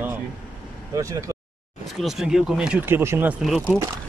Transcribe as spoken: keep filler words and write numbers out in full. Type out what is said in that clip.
Zobaczcie na skoro sprzęgiełko mięciutkie w osiemnastym roku.